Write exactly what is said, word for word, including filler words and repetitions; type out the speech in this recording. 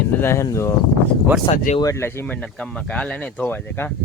છે ને જો વરસાદ જેવું એટલે સિમેન્ટના કામમાં કઈ હાલે નહીં, ધોવાય છે કા.